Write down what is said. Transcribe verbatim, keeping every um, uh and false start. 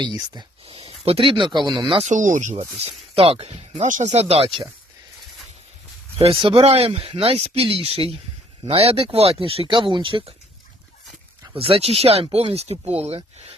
Їсти. Потрібно кавуном насолоджуватись. Так, наша задача. Е, Собираємо найспіліший, найадекватніший кавунчик. Зачищаємо повністю поле.